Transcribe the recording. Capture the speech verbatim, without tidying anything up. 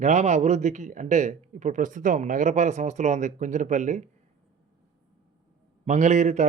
గ్రామ అభివృద్ధికి అంటే ఇప్పుడు ప్రస్తుతం నగరపాలక సంస్థలో ఉంది కుంచనపల్లి, మంగళగిరి.